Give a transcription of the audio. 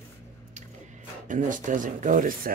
And this doesn't go to 7.